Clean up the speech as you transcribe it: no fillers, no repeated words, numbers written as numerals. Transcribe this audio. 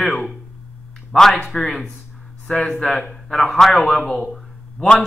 My experience says that at a higher level, one